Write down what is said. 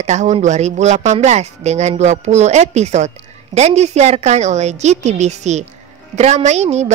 Tahun 2018 dengan 20 episode dan disiarkan oleh JTBC. Drama ini